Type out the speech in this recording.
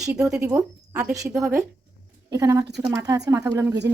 সিদ্ধ হতে দিব, অর্ধেক সিদ্ধ হবে। এখানে আমার কিছুটা মাথা আছে, মাথাগুলো আমি ভেজে।